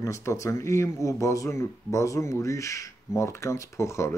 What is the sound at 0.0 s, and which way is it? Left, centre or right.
Speech, left.